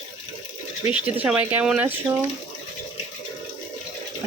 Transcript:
বৃষ্টিতে সবাই কেমন আছো?